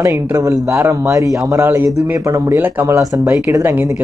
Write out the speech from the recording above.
Interval வேற மாதிரி. அமரால எதுவுமே பண்ண முடியல. கமல்ஹாசன் பைக் எடுத்துட்டு அங்கேருந்து.